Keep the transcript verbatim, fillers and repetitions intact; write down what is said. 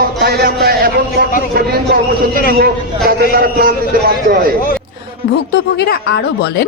তাইলে আমরা এমন কঠিন কঠিন কর্মসূচি দিব যাতে তারা প্রাণ দিতে বাধ্য হয়। ভুক্তভোগীরা আরও বলেন।